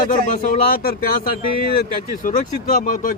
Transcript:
जर बसवला तर त्यासाठी त्याची सुरक्षितता महत्वाची.